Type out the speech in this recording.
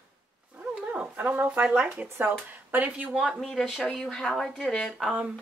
I don't know. I don't know if I like it. So, but if you want me to show you how I did it,